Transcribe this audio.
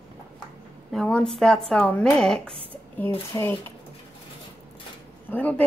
Now once that's all mixed, you take a little bit